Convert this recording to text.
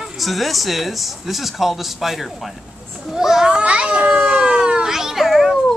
So this is called a spider plant. Spider.